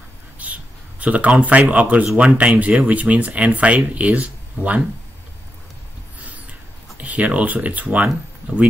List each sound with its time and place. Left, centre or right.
0.4 s a sound: right
2.1 s speech: centre
7.0 s speech: right